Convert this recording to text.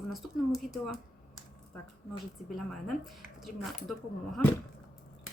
В наступному відео, так, ножиці біля мене, потрібна допомога.